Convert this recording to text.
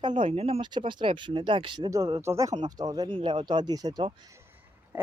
Καλό είναι να μας ξεπαστρέψουν, εντάξει, δεν το δέχομαι αυτό, δεν λέω το αντίθετο.